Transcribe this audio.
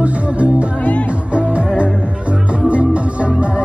说不完的话儿，天天不想来。